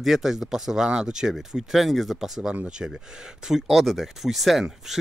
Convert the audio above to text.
Dieta jest dopasowana do ciebie, twój trening jest dopasowany do ciebie, twój oddech, twój sen,